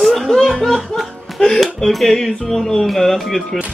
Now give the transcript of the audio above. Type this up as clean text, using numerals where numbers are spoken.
Okay, it's 1-0 now. That's a good trick.